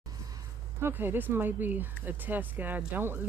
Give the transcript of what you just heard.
Okay, this might be a task I don't